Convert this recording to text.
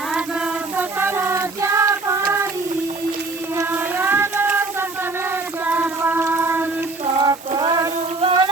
सकलाच्या पारी, सकलाच्या पारी.